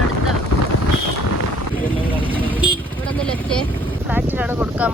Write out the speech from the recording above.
ഇവിടെ നിന്ന് ലെഫ്റ്റ് ഫ്ലാറ്റിലാണ് കൊടുക്കാൻ.